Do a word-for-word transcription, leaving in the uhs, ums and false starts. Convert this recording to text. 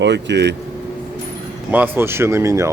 Окей. Масло ще не міняв.